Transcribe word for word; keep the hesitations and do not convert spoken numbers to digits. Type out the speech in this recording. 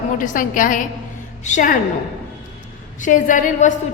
मोठी संख्या आहे शहाण्णव. शेजारील वस्तू.